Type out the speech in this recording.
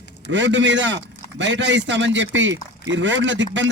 Road మీద బైఠాయిస్తామని చెప్పి ఈ రోడ్ల దిగ్బంధ.